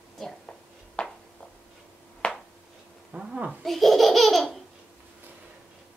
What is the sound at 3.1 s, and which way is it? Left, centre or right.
Speech, centre.